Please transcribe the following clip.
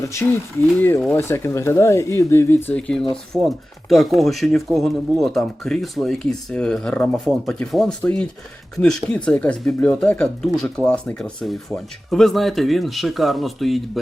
Торчить, і ось як він виглядає. І дивіться, який у нас фон. Такого ще ні в кого не було. Там крісло, якийсь грамофон, патефон стоїть, книжки, це якась бібліотека, дуже класний, красивий фончик. Ви знаєте, він шикарно стоїть.